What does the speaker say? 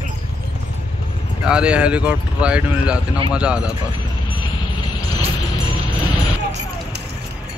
यार ये helicopter ride मिल जाती ना, मज़ा आ जाता।